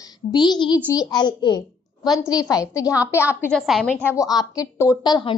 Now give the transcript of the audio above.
BEGLA 135। तो यहाँ पे आपकी जो असाइनमेंट है वो आपके टोटल